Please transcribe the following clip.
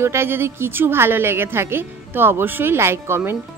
ভিডিওটা যদি কিছু ভালো লেগে থাকে তো অবশ্যই লাইক, কমেন্ট।